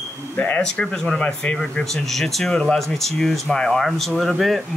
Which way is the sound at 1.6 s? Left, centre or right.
Centre.